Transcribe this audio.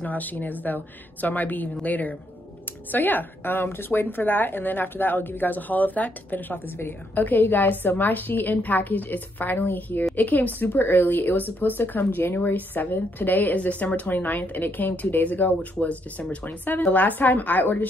Know how Shein is though, so I might be even later. So yeah, just waiting for that, and then after that I'll give you guys a haul of that to finish off this video. Okay, you guys, so my Shein package is finally here. It came super early. It was supposed to come January 7th. Today is December 29th, and it came 2 days ago, which was December 27th. The last time I ordered